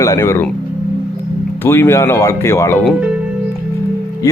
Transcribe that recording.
அனைவரும் தூய்மையான வாழ்க்கை வாழவும்.